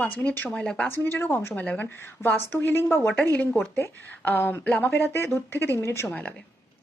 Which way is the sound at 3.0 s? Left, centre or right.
Left.